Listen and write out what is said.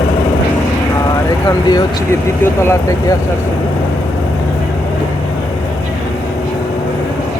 আর এখান দিয়ে হচ্ছে কি দ্বিতীয় তলা থেকে আসার সিঁড়ি।